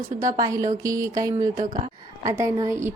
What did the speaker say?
सुद्धा पाहिलं की काही मिळतं का. आता आहे ना.